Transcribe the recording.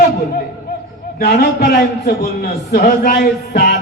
बोलले. ज्ञानोबारायांचं बोलणं सहज आहे, साध.